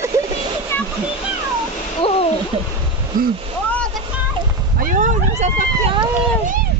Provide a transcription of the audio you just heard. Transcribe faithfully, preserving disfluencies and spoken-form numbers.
Oo. Oh, the car! Ayun, yung sasakyan.